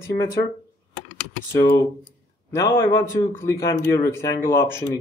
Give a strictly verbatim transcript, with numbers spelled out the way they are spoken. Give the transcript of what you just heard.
centimeter. So now I want to click on the rectangle option.